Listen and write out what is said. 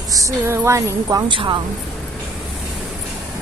是万宁广场。